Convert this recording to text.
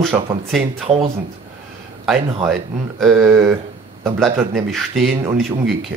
Von 10.000 Einheiten, dann bleibt das nämlich stehen und nicht umgekehrt.